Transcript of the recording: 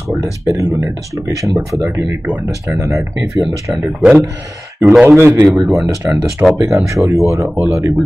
Called as perilunate dislocation. But for that you need to understand anatomy. If you understand it well, you will always be able to understand this topic. I'm sure you are all are able